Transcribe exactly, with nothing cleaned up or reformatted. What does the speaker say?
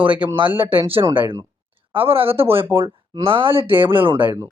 നൂറയ്ക്കും നല്ല ടെൻഷൻ ഉണ്ടായിരുന്നു. അവർ അകത്ത് പോയപ്പോൾ നാല് ടേബിളുകൾ ഉണ്ടായിരുന്നു.